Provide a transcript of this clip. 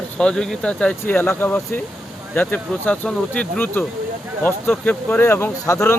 সহযোগিতা চাইছি এলাকাবাসী, যাতে প্রশাসন অতি দ্রুত হস্তক্ষেপ করে এবং সাধারণ।